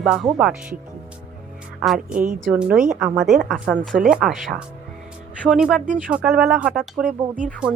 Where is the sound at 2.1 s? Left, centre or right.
Right.